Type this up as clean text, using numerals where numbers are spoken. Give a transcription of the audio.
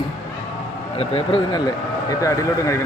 അല്ല, പേപ്പർ തിന്നല്ലേ, ഏറ്റവും അടിയിലോട്ടും കഴിക്കണം.